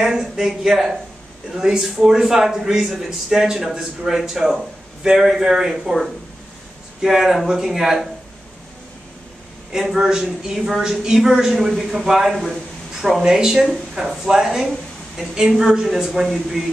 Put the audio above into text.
Can they get at least 45 degrees of extension of this great toe? Very, very important. So again, I'm looking at inversion, eversion. Eversion would be combined with pronation, kind of flattening, and inversion is when you'd be